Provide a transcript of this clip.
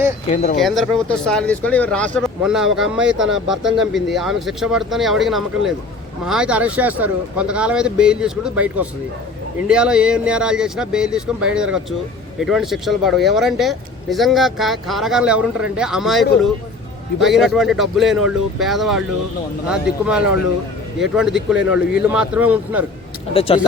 కేంద్ర ప్రభుత్వ స్థాయిలో తీసుకొని రాష్ట్ర మొన్న ఒక అమ్మాయి తన భర్తను చంపింది, ఆమెకు శిక్ష పడుతుందని ఎవరికి నమ్మకం లేదు. మహా అయితే అరెస్ట్ చేస్తారు, కొంతకాలం అయితే బెయిల్ తీసుకుంటూ బయటకు వస్తుంది. ఇండియాలో ఏ నేరాలు చేసినా బెయిల్ తీసుకొని బయట తిరగచ్చు, ఎటువంటి శిక్షలు పడవు. ఎవరంటే నిజంగా కారాగారంలో ఎవరుంటారంటే అమాయకులు, తగినటువంటి డబ్బు లేని వాళ్ళు, పేదవాళ్ళు, దిక్కుమాలిన వాళ్ళు, ఎటువంటి దిక్కు లేని వాళ్ళు, వీళ్ళు మాత్రమే ఉంటున్నారు. అంటే.